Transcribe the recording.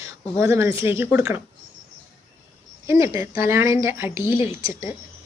ഉപബോധ മനസ്സിലേക്ക് കൊടുക്കണം. എന്നിട്ട് തലാണേന്റെ അടിയിൽ വെച്ചിട്ട്.